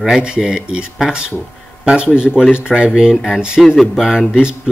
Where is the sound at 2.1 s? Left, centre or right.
Centre.